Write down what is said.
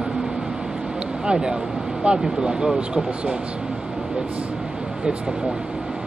I know, a lot of people are like, oh, it's a couple cents. It's the point.